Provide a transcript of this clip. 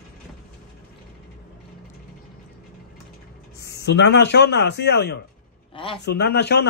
Su nana Xona, así, doña. Su nana Xona.